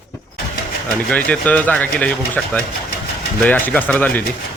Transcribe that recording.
आणि गळीच्या इथं जागा केली, हे बघू शकताय, लय अशी घसरा झालेली.